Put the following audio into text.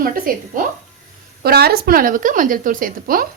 மட்டும் சேர்த்துப்போம். ஒரு அரை ஸ்பூன் அளவுக்கு மஞ்சள் தூள் சேர்த்துப்போம்.